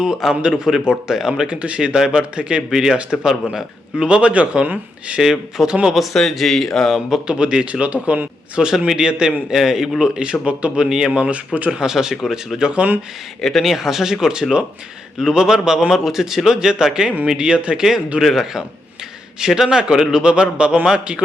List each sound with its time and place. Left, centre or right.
0.0 s speech: centre
1.6 s a man's voice: right
2.6 s a man's voice: centre; by 5.1 s right
5.1 s speech: centre
6.1 s speech: centre
7.3 s a man's voice: right
8.6 s speech: centre
10.0 s a man's voice: right
10.8 s speech: centre
11.1 s speech: right
11.7 s a man's voice: centre
13.4 s a man's voice: centre; by 17.8 s right
18.3 s a man's voice: centre